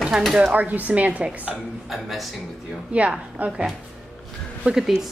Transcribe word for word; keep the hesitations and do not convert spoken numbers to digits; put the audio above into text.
Time to argue semantics. I'm, I'm messing with you. Yeah, okay. Look at these.